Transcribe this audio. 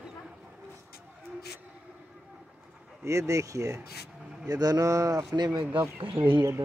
ये देखिए, ये दोनों अपने में गप कर रही है।